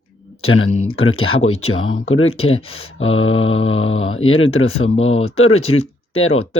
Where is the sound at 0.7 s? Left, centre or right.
Left.